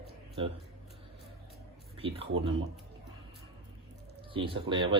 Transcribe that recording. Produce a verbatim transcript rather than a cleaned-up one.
เออ ผิดโคนนะหมด จริงสักแลไว้